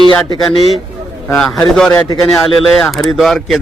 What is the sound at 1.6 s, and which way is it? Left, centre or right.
Speech, centre.